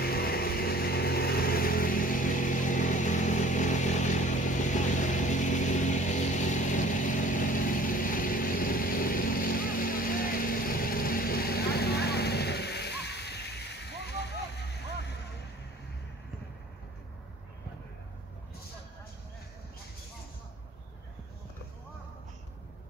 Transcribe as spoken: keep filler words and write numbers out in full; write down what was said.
(no speech)